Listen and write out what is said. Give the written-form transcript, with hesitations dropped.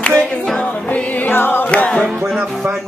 Everything is gonna be alright. When I find.